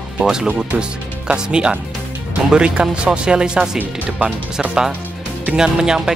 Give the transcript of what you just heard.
Bawaslu Kudus, Kasmian, memberikan sosialisasi di depan peserta dengan menyampaikan.